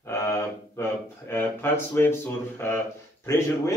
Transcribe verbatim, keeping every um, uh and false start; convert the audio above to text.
uh, uh, uh, pulse waves or uh, pressure waves.